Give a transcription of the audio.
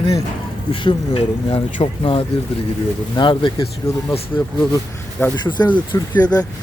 Düşünmüyorum. Yani çok nadirdir giriyordur. Nerede kesiliyordur, nasıl yapılıyordur. Ya düşünsenize, Türkiye'de.